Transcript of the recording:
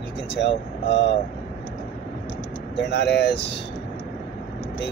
You can tell they're not as, they